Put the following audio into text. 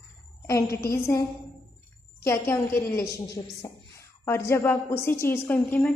Entities हैं, क्या क्या उनके रिलेशनशिप्स हैं। और जब आप उसी चीज़ को इम्प्लीमेंट